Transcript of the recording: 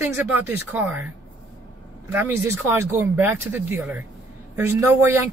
Things about this car. That means this car is going back to the dealer. There's no way I'm